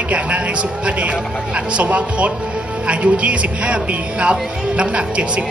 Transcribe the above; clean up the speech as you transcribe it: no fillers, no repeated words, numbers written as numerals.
แก่นายสุภเดชอัศวพจน์อายุ 25 ปีครับ น้ำหนัก